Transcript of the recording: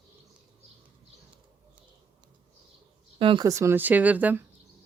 Ön kısmını çevirdim.